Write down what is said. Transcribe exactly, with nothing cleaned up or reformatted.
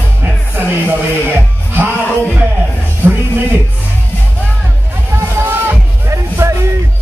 Messze még a vége. Három perc, three minutes. Gyerünk, Feri!